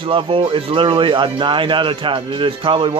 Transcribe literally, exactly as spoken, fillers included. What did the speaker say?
Level is literally a nine out of ten. It is probably one.